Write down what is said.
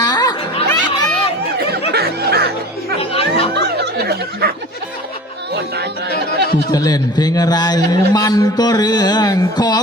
กูจะเล่นเพลงอะไร มันก็เรื่องของ